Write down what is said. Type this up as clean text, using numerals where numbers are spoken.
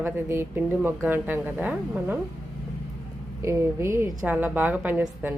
తర్వాత ఇది పిండి మొగ్గ అంటాం కదా మనం, ఇవి చాలా బాగా పనిచేస్తుంది.